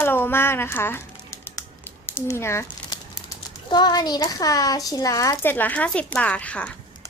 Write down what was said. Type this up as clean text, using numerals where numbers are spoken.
โลมากนะคะ นี่นะ ก็อันนี้ราคาชิ้นละ 750 บาทค่ะ